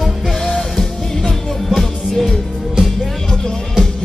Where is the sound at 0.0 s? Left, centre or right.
Centre.